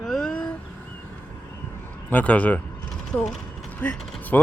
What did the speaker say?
No, кажи. Що?